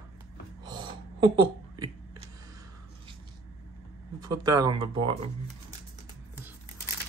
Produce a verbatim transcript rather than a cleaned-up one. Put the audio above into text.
Holy. Put that on the bottom.